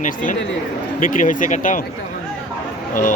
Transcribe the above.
এসেছিলেন? বিক্রি হয়েছে কাটাও? ও।